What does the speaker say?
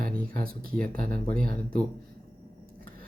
anīghā sukhī attānaṃ pariharantu.